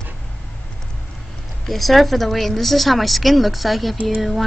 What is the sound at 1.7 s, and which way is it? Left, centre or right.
A woman's voice, centre.